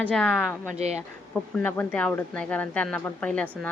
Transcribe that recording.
माझ्या म्हणजे पप्पूंना पण ते आवडत नाही, कारण त्यांना पण पहिले असं.